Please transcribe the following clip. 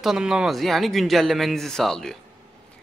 Tanımlamanızı, yani güncellemenizi sağlıyor.